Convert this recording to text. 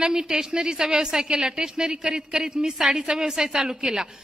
मी स्टेशनरीचा व्यवसाय केला. स्टेशनरी करीत करीत मी साडीचा व्यवसाय चालू केला.